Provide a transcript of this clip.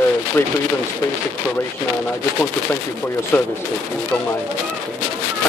Great Britain space exploration, and I just want to thank you for your service, if you don't mind.